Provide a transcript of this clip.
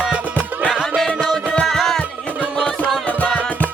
গ্রামের নৌজওয়ান হিন্দু মুসলমান।